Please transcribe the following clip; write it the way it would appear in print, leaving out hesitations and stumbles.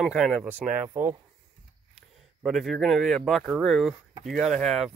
Kind of a snaffle. But if you're going to be a buckaroo, you got to have